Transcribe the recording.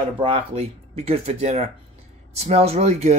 Of broccoli. Be good for dinner. It smells really good.